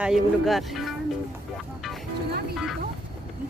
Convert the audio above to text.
Yung lugar. Tsunami dito?